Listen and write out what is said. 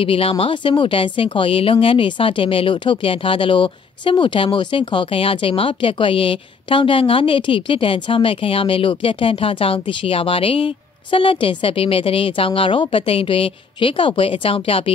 ပြီလမှာ စစ်မှုထမ်းဆင့်ခေါ်ရေးလုပ်ငန်းတွေစတင်မယ်လို့ထုတ်ပြန်ထားသလို စစ်မှုထမ်းမှုဆင့်ခေါ်ခံရချိန်မှာပြက်ကွက်ရင် ထောင်ဒဏ်9နှစ်အထိပြစ်ဒဏ်ချမှတ်ခံရမယ်လို့ပြဋ္ဌာန်းထားကြောင်းသိရှိရပါတယ်။ ဆက်လက်တင်ဆက်ပေးမယ့်သတင်းအကြောင်းကတော့ ပသိမ်တွင်ရွေးကောက်ပွဲအကြောင်းပြပြီး